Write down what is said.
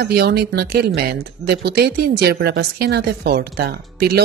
Avionit në Kelmend, deputeti nxjerr prapaskenat e forta.